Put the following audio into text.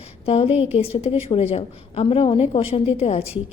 তাহলে এই কেসটা থেকে সরে যাও। আমরা অনেক অশান্তিতে আছি।